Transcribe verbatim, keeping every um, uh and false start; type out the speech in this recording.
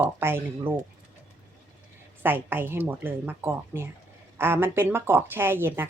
อกไปหนึ่งลูก ใส่ไปให้หมดเลยมะกอกเนี่ยอ่ามันเป็นมะกอกแช่เย็นนะ